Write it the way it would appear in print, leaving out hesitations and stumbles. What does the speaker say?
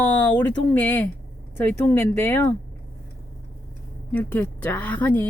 우리 동네, 저희 동네인데요. 이렇게 쫙 하니.